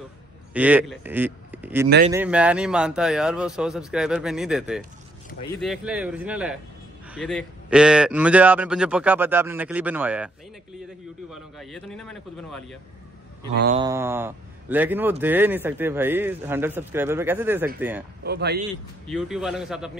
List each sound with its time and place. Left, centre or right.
0.5 s a man's voice: centre
13.7 s speech: centre
18.2 s speech: right
19.0 s a man's voice: centre